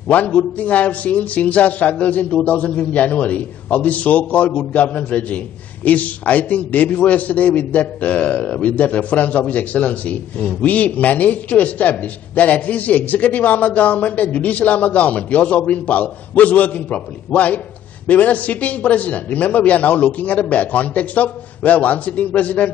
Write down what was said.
One good thing I have seen since our struggles in 2015 January of this so-called good governance regime is, I think day before yesterday with that reference of His Excellency, we managed to establish that at least the executive arm of government and judicial arm of government, your sovereign power, was working properly. Why? But when a sitting president, remember we are now looking at a context of where one sitting president